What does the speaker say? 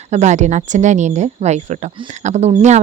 ഭാര്യയാണ്, അച്ഛന്റെ അനിയന്റെ വൈഫ് കേട്ടോ. അപ്പോൾ ഉണ്ണി.